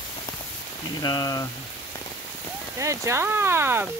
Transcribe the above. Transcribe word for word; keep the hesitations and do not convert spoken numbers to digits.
Tina. Good job.